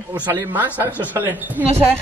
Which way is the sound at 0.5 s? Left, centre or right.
Right.